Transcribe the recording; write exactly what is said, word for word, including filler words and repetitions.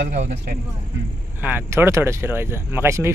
घावूनच राहील. हां, थोडं थोडंच फिरवायचं. मगाशी मी.